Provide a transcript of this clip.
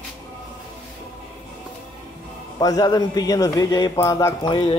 Rapaziada me pedindo vídeo aí pra andar com ele.